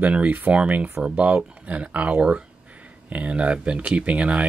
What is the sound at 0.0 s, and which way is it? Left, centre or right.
Speech, right.